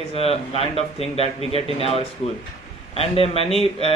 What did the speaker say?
Is a kind of thing that we get in our school, and many